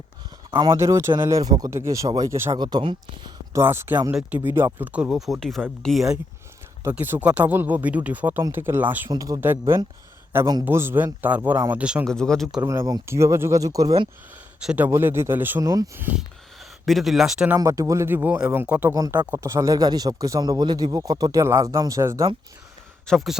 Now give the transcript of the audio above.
আমাদের ওই চ্যানেলের পক্ষ থেকে সবাইকে স্বাগতম। তো আজকে আমরা একটি ভিডিও আপলোড করব 45 DI। তো কিছু কথা বলবো, ভিডিওটি প্রথম থেকে লাস্ট পর্যন্ত দেখবেন এবং বুঝবেন, তারপর আমাদের সঙ্গে যোগাযোগ করবেন এবং কিভাবে যোগাযোগ করবেন সেটা বলে দিই। তাহলে শুনুন, ভিডিওটি লাস্টে নাম্বারটি বলে দিব এবং কত ঘন্টা, কত সালের গাড়ি সব কিছু আমরা বলে দিব, কতটা লাস্ট দাম, শেষ দাম সব কিছু।